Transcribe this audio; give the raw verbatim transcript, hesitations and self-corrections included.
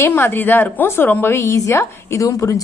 மாதிரி தான் இருக்கும். ஸோ ரொம்பவே ஈஸியா இதுவும் புரிஞ்சு.